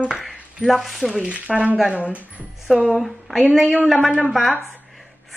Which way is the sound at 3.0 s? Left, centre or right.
Centre.